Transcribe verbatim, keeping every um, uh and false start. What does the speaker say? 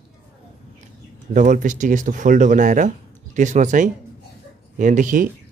Double pasting यस्तो fold बनाएर त्यसमा चाहिँ यहाँदेखि।